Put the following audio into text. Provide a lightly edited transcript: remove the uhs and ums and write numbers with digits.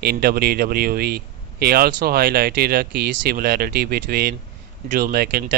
in WWE. He also highlighted a key similarity between Drew McIntyre.